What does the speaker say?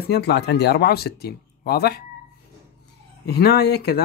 2 طلعت عندي 64. واضح؟ هنا كذلك.